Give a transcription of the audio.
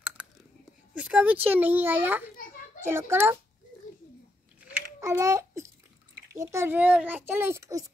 उसका भी 6 नहीं आया। चलो करो। अरे ये तो रो रहा है। चलो इसको।